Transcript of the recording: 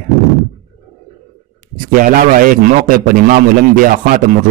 इसके अलावा एक मौके पर इमामुल अंबिया ख़ातमुर।